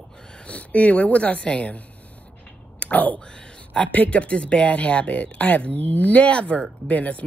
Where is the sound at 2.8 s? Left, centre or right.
Left.